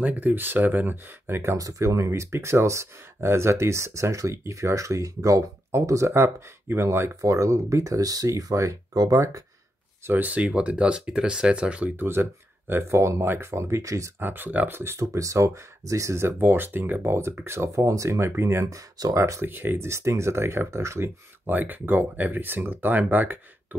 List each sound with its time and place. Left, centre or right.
0.0 s speech: right
10.0 s speech: right
12.0 s speech: right
14.2 s speech: right
19.4 s speech: right
21.5 s speech: right